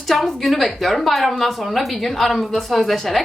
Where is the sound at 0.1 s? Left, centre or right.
Centre.